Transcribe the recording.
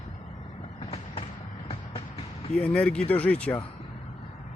I energii do życia.